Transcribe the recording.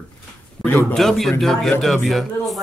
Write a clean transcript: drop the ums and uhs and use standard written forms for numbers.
We go www.